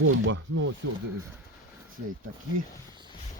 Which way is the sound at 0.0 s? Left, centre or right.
Right.